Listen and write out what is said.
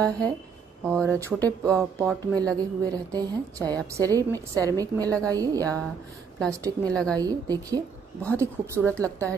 है और छोटे पॉट में लगे हुए रहते हैं, चाहे आप सेरेमिक में लगाइए या प्लास्टिक में लगाइए। देखिए बहुत ही खूबसूरत लगता है।